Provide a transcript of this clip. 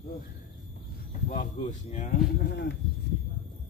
Bagusnya.